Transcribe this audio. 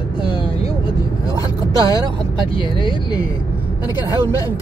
اليوم غادي واحد الظاهرة، واحد القضية هنايا اللي أنا كنحاول ما.